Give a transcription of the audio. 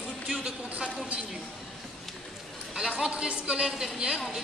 Rupture de contrat continue. À la rentrée scolaire dernière, en